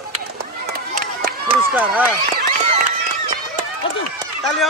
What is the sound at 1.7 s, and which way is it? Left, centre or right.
Speech, centre.